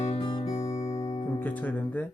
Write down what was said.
좀 이렇게 쳐야 되는데.